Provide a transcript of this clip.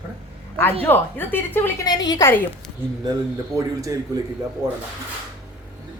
അജോ, ഇത് തിരിച്ചു വിളിക്കണേന് ഈ കരയും. ഇന്നലെ നിന്നെ പോടി വിളിച്ച ഏൽക്കൂലേക്കില്ല പോടണ്ട.